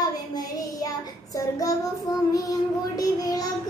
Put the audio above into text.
Maria, സ്വർഗവും ഭൂമിയും കൂടി വിളക്ക്.